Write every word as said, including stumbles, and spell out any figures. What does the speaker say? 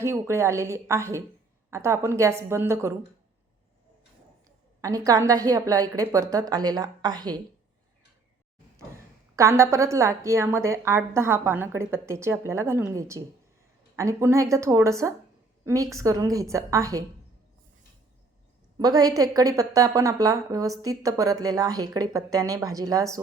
ही उकळी आलेली आहे. आता आपण गॅस बंद करू आणि कांदाही आपला इकडे परतत आलेला आहे. कांदा परतला की यामध्ये आठ दहा पानं कढीपत्त्याची आपल्याला घालून घ्यायची आणि पुन्हा एकदा थोडंसं मिक्स करून घ्यायचं आहे. बघा, इथे कढीपत्ता पण आपला व्यवस्थित परतलेला आहे. कढीपत्त्याने भाजीला.